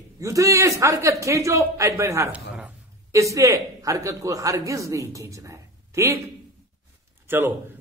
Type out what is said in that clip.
یُتھُے أسۍ حرکت کھینچو، اتہِ بنہِ حرف۔ اس لیے حرکت کو ہرگز نہیں کھینچنا ہے۔ ٹھیک؟ چلو۔